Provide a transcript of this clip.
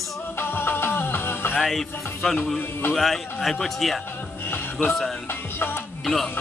I got here because.